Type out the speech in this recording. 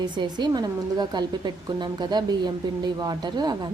వేసేసి మనం ముందుగా కలిపి పెట్టుకున్నాం కదా బియ్యం పిండి వాటర్,